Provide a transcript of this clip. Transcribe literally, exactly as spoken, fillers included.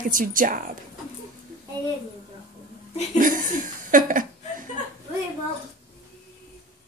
It's your job. It is your job. Wait, well.